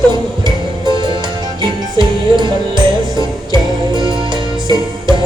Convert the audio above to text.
ต้องแพ้ ยินเสียงมันแล้วสุขใจ สุขใด